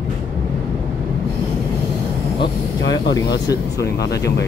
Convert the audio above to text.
好，交易2024，40发在建北。